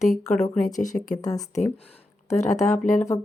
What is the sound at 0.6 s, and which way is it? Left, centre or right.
Speech, left.